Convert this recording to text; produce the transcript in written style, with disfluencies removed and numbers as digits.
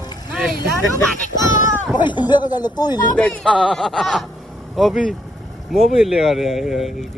नहिलाउनु भनेको। म हिँडेको जाने, तँ हिँड्दैछ। अभि म पो हिँडेको अरे।